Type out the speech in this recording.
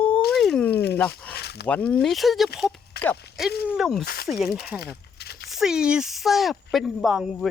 ยนะวันนี้ฉันจะพบกับไอ้หนุ่มเสียงแหบ สีแซบเป็นบางเว